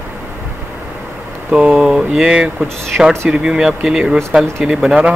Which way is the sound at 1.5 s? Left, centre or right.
Centre.